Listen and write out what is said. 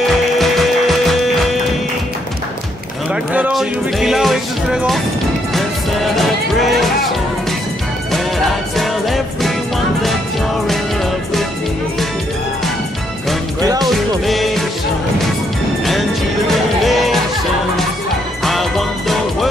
Cut करो, यूं भी खिलाओ एक दूसरे को। And celebrations when I tell everyone that you're in love with me. Congratulations and jubilations. I want the world.